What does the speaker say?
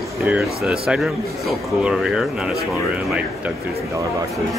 Here's the side room. It's a little cooler over here, not a small room. I dug through some dollar boxes.